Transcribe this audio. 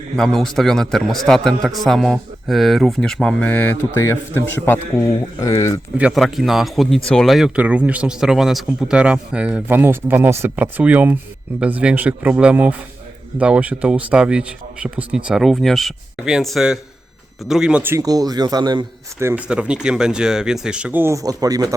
Mamy ustawione termostatem tak samo. Również mamy tutaj w tym przypadku wiatraki na chłodnicy oleju, które również są sterowane z komputera. Vanosy pracują bez większych problemów. Dało się to ustawić. Przepustnica również. Tak więc w drugim odcinku związanym z tym sterownikiem będzie więcej szczegółów. Odpalimy tam.